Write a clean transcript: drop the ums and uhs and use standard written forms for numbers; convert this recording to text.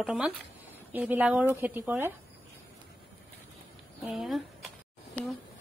বৰ্তমান এইবিলাকৰো খেতি কৰে। এয়া।